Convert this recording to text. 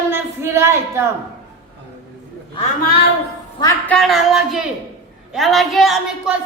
ফিরাইতাম। আমার ফাঁকাটা লাগে এলাকে আমি।